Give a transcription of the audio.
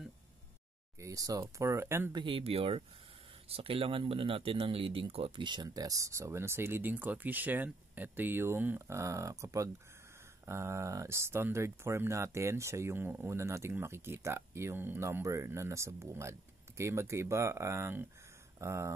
Okay, so for end behavior, so kailangan muna natin ng leading coefficient test. So when I say leading coefficient, ito yung kapag standard form natin, siya yung una nating makikita, yung number na nasa bungad. Okay, magkaiba ang